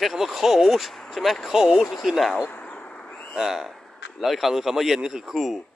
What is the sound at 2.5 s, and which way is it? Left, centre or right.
Bird, left.